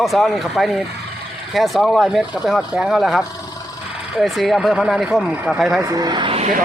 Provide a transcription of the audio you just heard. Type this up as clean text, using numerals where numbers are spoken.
22นี่เข้าไปนี่ แค่200 เมตรก็ไปฮอดแปลงเขาแล้วครับ เอ้ยซีอำเภอพนานิคมกับไผไผสีคิด